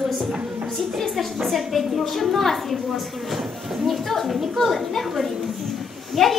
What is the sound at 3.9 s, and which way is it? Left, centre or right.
Speech, centre.